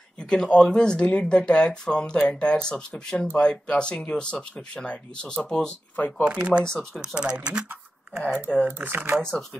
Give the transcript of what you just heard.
You can always delete the tag from the entire subscription by passing your subscription ID. So suppose if I copy my subscription ID and this is my subscription.